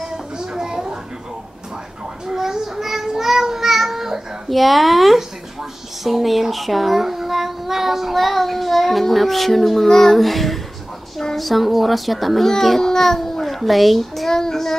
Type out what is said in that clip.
Yeah? Gising na yan siya. Nagnap siya ng mga isang oras yata mahigit. Late.